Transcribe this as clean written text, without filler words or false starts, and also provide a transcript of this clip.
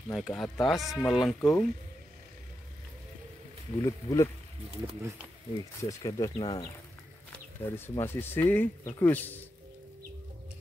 Naik ke atas, melengkung, bulat-bulat, bulat-bulat. Wih, jos gandos. Nah, dari semua sisi bagus.